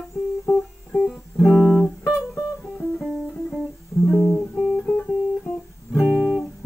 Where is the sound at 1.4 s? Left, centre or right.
Centre.